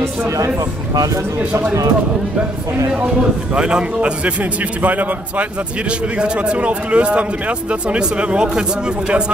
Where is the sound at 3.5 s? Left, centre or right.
Centre.